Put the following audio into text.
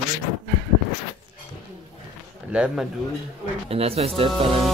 I love my dude. And that's my stepfather.